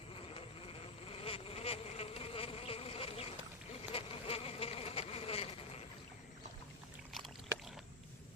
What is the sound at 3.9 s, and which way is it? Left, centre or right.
Insect, left.